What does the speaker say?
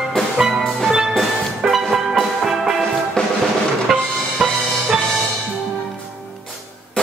(no speech)